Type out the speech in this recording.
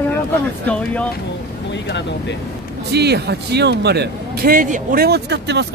喜ぶ人多いよ。もういいかなと思って。 G840 KD、俺も使ってます。